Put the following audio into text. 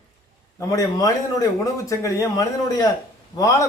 நம்முடைய மனிதனுடைய உணவுச் சங்கிலியும் மனிதனுடைய வாழ.